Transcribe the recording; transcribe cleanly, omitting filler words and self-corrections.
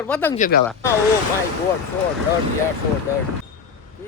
પતંગ ચગાવવા. ઓ my God, so dirt યાર, સો dirt.